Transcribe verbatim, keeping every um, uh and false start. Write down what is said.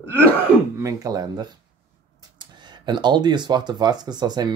Mijn kalender. En al die zwarte vakjes, dat zijn.